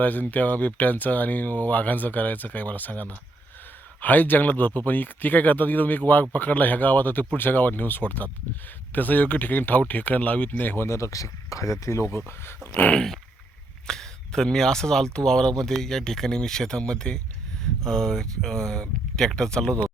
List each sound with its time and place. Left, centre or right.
0.0 s speech: left
10.8 s speech: left
13.8 s speech: centre